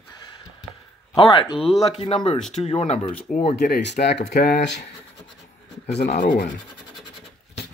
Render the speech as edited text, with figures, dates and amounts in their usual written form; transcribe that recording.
All right, lucky numbers to your numbers, or get a stack of cash as an auto win.